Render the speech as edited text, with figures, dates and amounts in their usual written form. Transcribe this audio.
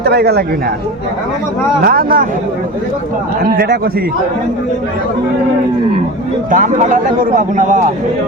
বাইকা লাগবি না। না না, আমি যেটা করছি দাম ফাটালে গরু পাবো না বা।